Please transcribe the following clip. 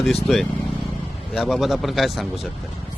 दिसतोय, याबाबत आपण काय सांगू शकता?